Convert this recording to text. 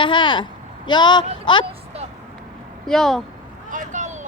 Här. Ja, att, ja.